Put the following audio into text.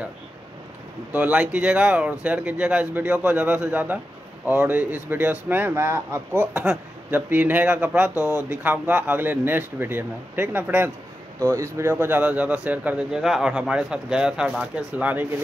तो लाइक कीजिएगा और शेयर कीजिएगा इस वीडियो को ज़्यादा से ज़्यादा। और इस वीडियोस में मैं आपको जब पहनेगा कपड़ा तो दिखाऊंगा अगले नेक्स्ट वीडियो में, ठीक ना फ्रेंड्स। तो इस वीडियो को ज़्यादा से ज़्यादा शेयर कर दीजिएगा। और हमारे साथ गया था राकेश लाने के लिए।